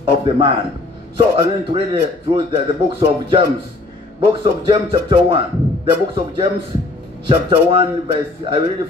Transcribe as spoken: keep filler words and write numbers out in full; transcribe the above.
Of the man. So I'm going to read it through the, the books of James. Books of James chapter one. The books of James chapter one verse, I read.